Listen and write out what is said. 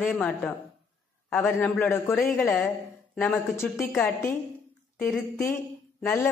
மாட்டோம். அவர் நம்மளோட குறைகளை நமக்கு சுட்டி காட்டி திருத்தி நல்ல